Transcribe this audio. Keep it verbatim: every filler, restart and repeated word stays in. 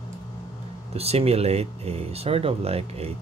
to simulate a sort of like a